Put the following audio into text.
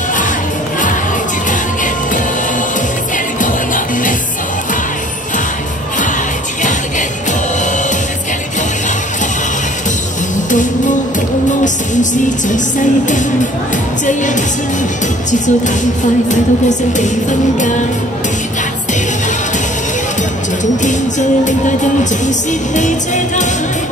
多麼多麼想知這世界，這一切節奏太快，快到個性被分解。這種天罪令大地盡洩氣這態。